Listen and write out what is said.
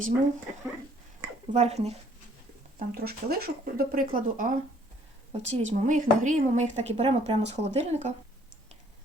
Візьму верхніх, там трошки лишу, до прикладу, а оці візьму. Ми їх не гріємо, ми їх так і беремо прямо з холодильника.